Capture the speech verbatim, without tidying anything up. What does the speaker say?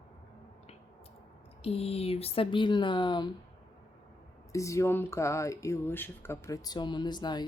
І стабільна зйомка і вишивка при цьому, не знаю.